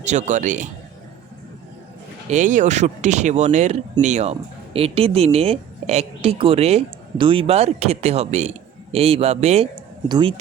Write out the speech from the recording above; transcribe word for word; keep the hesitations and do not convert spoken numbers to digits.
করে। এই ওষুধটি সেবনের নিয়ম, এটি দিনে একটি করে দুইবার খেতে হবে। এইভাবে দুই।